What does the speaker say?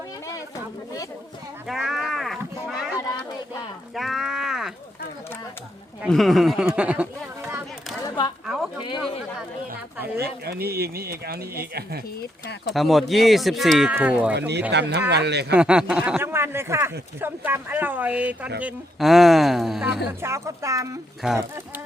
แม่สมคิด จ้า มา จ้า เอาโอเค เอานี่อีกนี่อีกเอานี่อีก คิดค่ะ ทั้งหมด 24 ขวด วันนี้ตำทั้งวันเลยครับ ตำทั้งวันเลยค่ะส้มตำอร่อยตอนเย็น อ่า ตำตอนเช้าก็ตำ ครับ